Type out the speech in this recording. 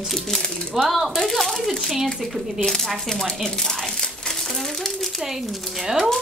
To be, well, there's always a chance it could be the exact same one inside. But I was going to say no.